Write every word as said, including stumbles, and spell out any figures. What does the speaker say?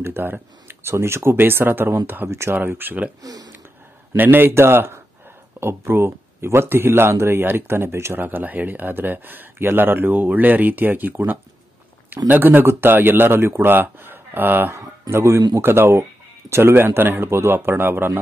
ಕೊಂಡಿದ್ದಾರೆ. ಸೊ ನಿಜಕ್ಕೂ ಬೇಸರ ತರುವಂತಹ ವಿಚಾರ ವೀಕ್ಷಕರೇ. ನಿನ್ನೆ ಇದ್ದ ಒಬ್ರು ಇವತ್ತು ಇಲ್ಲ ಅಂದರೆ ಯಾರಿಗೆ ತಾನೇ ಬೇಜಾರಾಗಲ್ಲ ಹೇಳಿ. ಆದರೆ ಎಲ್ಲರಲ್ಲಿಯೂ ಒಳ್ಳೆಯ ರೀತಿಯಾಗಿ ಗುಣ ನಗು ನಗುತ್ತಾ ಎಲ್ಲರಲ್ಲಿಯೂ ಕೂಡ ನಗುವಿ ಮುಖದ ಚಲುವೆ ಅಂತಾನೆ ಹೇಳ್ಬೋದು ಅಪರ್ಣ ಅವರನ್ನ.